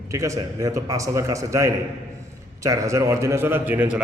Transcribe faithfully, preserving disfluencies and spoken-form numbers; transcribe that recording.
ঠিক আছে? যেহেতু পাঁচ হাজার কাছে যায়নি, চার হাজার অরিজিনাল চলা, জেনুইন চলা।